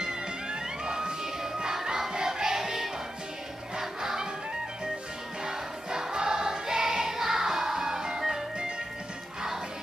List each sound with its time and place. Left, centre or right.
0.0 s music: right
4.0 s music: centre
5.4 s choir: right